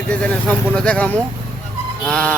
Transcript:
ডিজাইনের সম্পূর্ণ দেখামু।